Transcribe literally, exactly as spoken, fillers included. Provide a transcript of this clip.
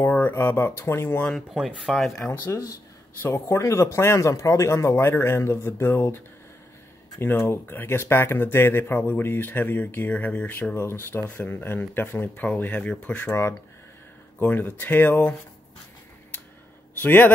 For about twenty-one point five ounces. So according to the plans, I'm probably on the lighter end of the build. You know, I guess back in the day they probably would have used heavier gear, heavier servos and stuff, and, and definitely probably heavier pushrod going to the tail. So yeah,